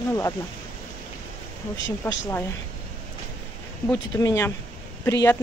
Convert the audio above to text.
Ну ладно. В общем, пошла я. Будет у меня приятно.